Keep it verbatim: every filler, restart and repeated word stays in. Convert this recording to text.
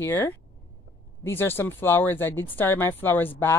Here. These are some flowers. I did start my flowers back.